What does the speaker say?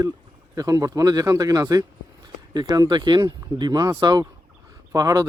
এখন বর্তমানে যেখান থেকে আছি এখান থেকে ডিমা হাসাও পাহাড়ও।